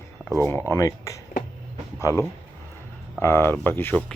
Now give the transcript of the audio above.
এবং অনেক ভালো। আর বাকি সব।